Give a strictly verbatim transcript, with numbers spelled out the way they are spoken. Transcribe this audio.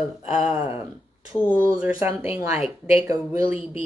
um, tools or something, like they could really be.